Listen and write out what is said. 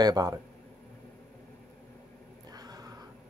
About it.